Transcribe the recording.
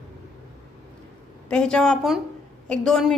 तर ह्याच्यावर आपण एक 2 मिनिट.